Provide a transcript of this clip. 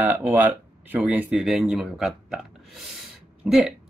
を表現している演技も良かった。で、